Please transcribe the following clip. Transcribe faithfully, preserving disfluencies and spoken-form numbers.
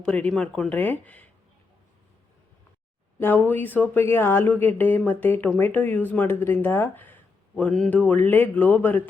Ready ಮಾಡಿಕೊಂಡ್ರೆ. ನಾವು ಈ ಸೋಪಿಗೆ ಆಲೂಗೆಡ್ಡೆ ಮತ್ತು ಟೊಮೆಟೊ ಯೂಸ್ ಮಾಡೋದ್ರಿಂದ ಒಂದು ಒಳ್ಳೆ ಗ್ಲೋ ಬರುತ್ತೆ.